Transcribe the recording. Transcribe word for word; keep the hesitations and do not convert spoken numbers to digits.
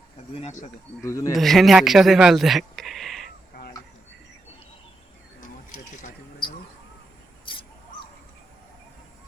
দুজন একসাথে। দুজনে। দুজনে একসাথে ফেল দেখ। আমার একটু কাছে পড়ে গেল।